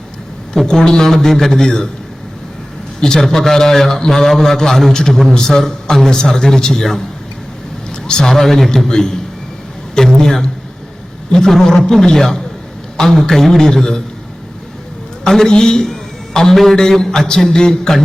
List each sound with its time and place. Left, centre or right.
0.5 s a man's voice: centre
3.0 s a man's voice: centre
8.0 s a man's voice: centre
15.3 s a man's voice: centre